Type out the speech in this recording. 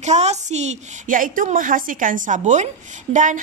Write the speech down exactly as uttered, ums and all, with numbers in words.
Iaitu menghasilkan sabun dan.